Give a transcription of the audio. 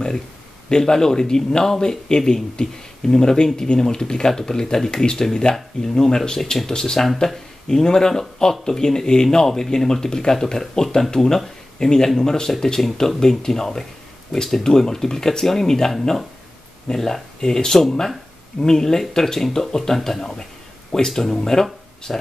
Del valore di 9 e 20. Il numero 20 viene moltiplicato per l'età di Cristo e mi dà il numero 660, il numero 8 e 9 viene moltiplicato per 81 e mi dà il numero 729. Queste due moltiplicazioni mi danno nella somma 1389. Questo numero sarà